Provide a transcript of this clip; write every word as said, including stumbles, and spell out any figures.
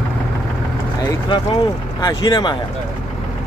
Aí que nós vamos agir, né, Marrelo? É.